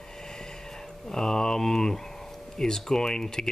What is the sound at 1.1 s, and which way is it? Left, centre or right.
Speech, centre.